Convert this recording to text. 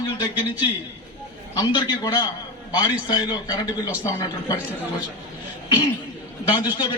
దగ్గర నుంచి అందరికీ కూడా భారీ స్థాయిలో కరెంటు బిల్లు వస్తా ఉన్నటువంటి పరిస్థితి రోజు. దాని దృష్టిలో.